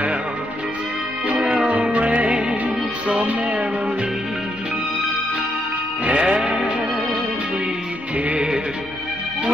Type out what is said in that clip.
Bells will ring so merrily. Every tear.